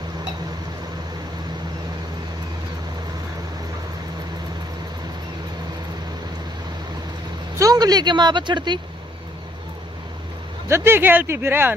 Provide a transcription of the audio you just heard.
चुंगली के माँ बछड़ती जद्दी खेलती फिर।